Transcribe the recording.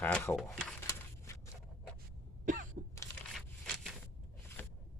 ขาเข้า